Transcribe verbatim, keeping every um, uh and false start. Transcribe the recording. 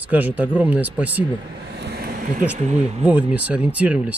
Скажут огромное спасибо за то, что вы вовремя сориентировались.